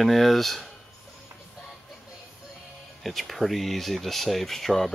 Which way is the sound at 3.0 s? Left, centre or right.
Centre.